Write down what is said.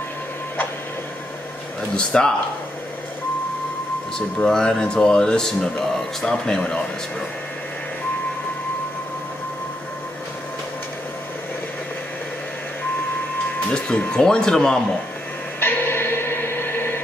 I had to stop. I said, bro, I ain't into all this, you know, dog. Stop playing with all this, bro. Just to go into the mama.